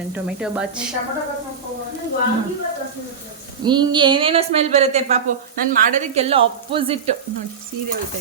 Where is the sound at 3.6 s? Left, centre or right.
Centre.